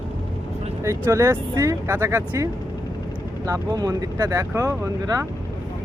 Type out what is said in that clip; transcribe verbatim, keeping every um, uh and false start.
এই চলে এসেছি কাছাকাছি, লাভ্য মন্দিরটা দেখো বন্ধুরা।